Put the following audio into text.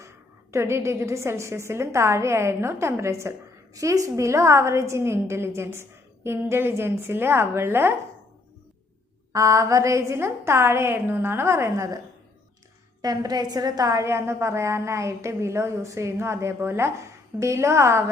20 degree സെൽഷ്യസിലും താഴെയായിരുന്നു temperature. She's below average in intelligence. ഇന്റലിജൻസിൽ അവൾ ആവറേജിലും താഴെയായിരുന്നു എന്നാണ് പറയുന്നത്. ടെമ്പറേച്ചർ താഴെയാന്ന് പറയാനായിട്ട് ബിലോ യൂസ് ചെയ്യുന്നു. അതേപോലെ ബിലോ.